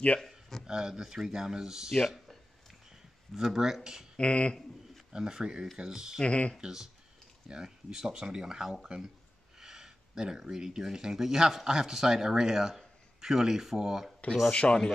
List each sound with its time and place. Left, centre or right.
0.7 s speech: centre
2.0 s a sound: centre
3.5 s speech: centre
4.2 s speech: left
5.1 s speech: centre
6.2 s speech: left
6.6 s speech: centre
14.5 s speech: left